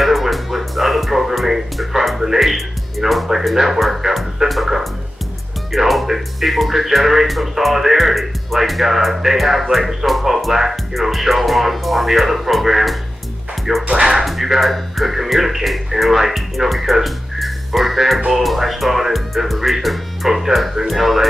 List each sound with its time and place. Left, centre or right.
0.0 s music: centre
5.7 s speech: centre
13.8 s speech: centre
14.1 s speech: centre